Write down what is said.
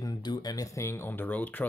Do anything on the road.